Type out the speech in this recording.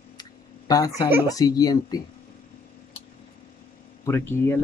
Pasa lo siguiente. Por aquí a la